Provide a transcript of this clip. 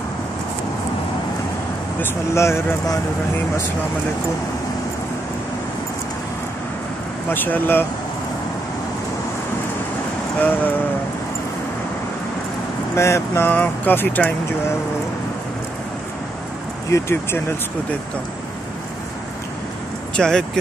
बिस्मिल्लाहिर्रहमानिर्रहीम। अस्सलाम वालेकुम। माशाअल्लाह, मैं अपना काफ़ी टाइम जो है वो यूट्यूब चैनल्स को देखता हूँ, चाहे।